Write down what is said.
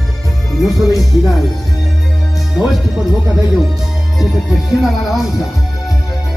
Y no solo impidáis. ¿No es que por boca de ellos se perfecciona la alabanza?